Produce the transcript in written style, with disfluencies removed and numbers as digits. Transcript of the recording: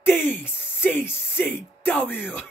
DCCW.